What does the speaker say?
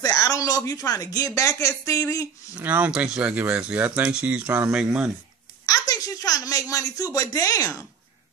I don't know if you're trying to get back at Stevie. I don't think she's trying to get back at Stevie. I think she's trying to make money. I think she's trying to make money too, but damn.